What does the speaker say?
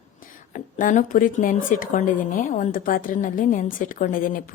ನಾನು ಪುರಿತ್ ನೆನೆಸಿಟ್ಕೊಂಡಿದ್ದೀನಿ, ಒಂದು ಪಾತ್ರೆಯಲ್ಲಿ ನೆನೆಸಿಟ್ಕೊಂಡಿದ್ದೀನಿ.